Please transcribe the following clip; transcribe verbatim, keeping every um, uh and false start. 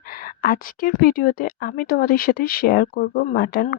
আজকের ভিডিওতে আমি তোমাদের সাথে শেয়ার করব মাটন।